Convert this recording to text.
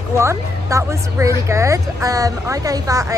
One, that was really good. I gave that